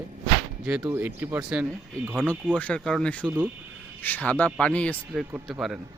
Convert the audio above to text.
যেহেতু 80% এই ঘন কুয়াশার কারণে শুধু সাদা পানি স্প্রে করতে পারেন।